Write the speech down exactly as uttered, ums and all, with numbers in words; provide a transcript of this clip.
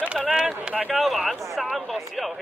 一陣咧，同大家玩三個小遊戲。